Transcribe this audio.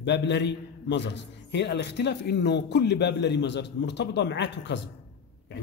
Papillary muscles. هي الاختلاف انه كل papillary muscles مرتبطة مع two cusp. يعني.